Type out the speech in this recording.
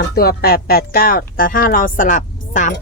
ตัว889แต่ถ้าเราสลับ3